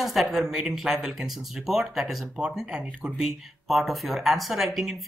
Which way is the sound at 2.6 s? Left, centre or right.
Centre.